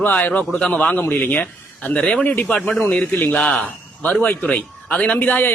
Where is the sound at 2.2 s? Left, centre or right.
Left.